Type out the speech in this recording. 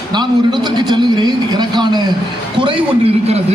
நான் ஒரு இடத்திற்கு செல்லுகிறேன், எனக்கான குறை ஒன்று இருக்கிறது.